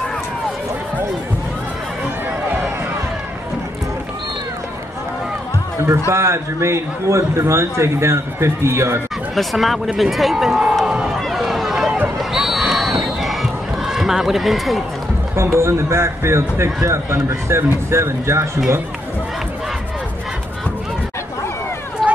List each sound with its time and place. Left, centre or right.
6.1 s a man's voice: right
9.3 s speech: centre
11.1 s run: centre
12.2 s crowd: centre
15.3 s a man's voice: right
22.0 s run: centre